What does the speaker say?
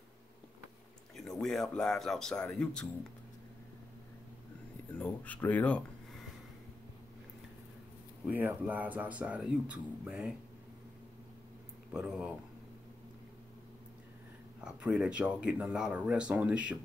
You know, we have lives outside of YouTube. You know, straight up. We have lives outside of YouTube, man. But I pray that y'all getting a lot of rest on this Shabbat.